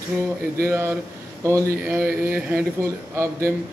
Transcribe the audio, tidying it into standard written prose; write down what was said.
Though there are only a handful of them.